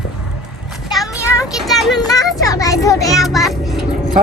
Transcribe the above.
আমি আমাকে জানো না চড়াই ধরে আবার।